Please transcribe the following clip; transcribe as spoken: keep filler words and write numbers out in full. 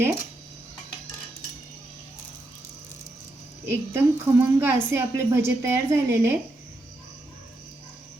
एकदम खमंग असे आपले भजे तयार झालेले आहेत.